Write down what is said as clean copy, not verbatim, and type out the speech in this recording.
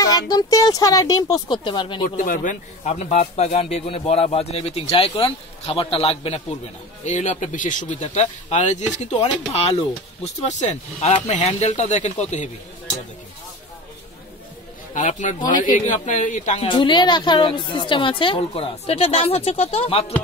একদম তেল ছাড়া ডিম পোস্ট করতে পারবেন। করতে পারবেন। আপনি ভাত পাকান, বেগুনে বড়া ভাজেন, এভরিথিং যাই করেন, খাবারটা লাগবে না, পুড়বে না। এই হলো আপনার বিশেষ সুবিধাটা। আর এই জিনিস কিন্তু অনেক ভালো, বুঝতে পারছেন? আর আপনার হ্যান্ডেলটা দেখেন কত হেভি, দেখেন। আর আপনার এগুলো আপনার এই টাঙা ঝুলিয়ে রাখার সিস্টেম আছে। হোল করা আছে। তো এটার দাম হচ্ছে কত? মাত্র।